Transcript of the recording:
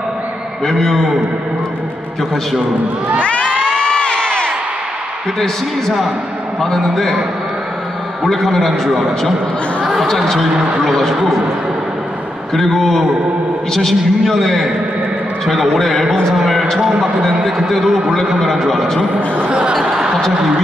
메뮤 기억하시죠, 여러분? 그때 신인상 받았는데 몰래카메라인 줄 알았죠? 갑자기 저희 이름을 불러가지고. 그리고 2016년에 저희가 올해 앨범상을 처음 받게 됐는데 그때도 몰래카메라인 줄 알았죠? 갑자기.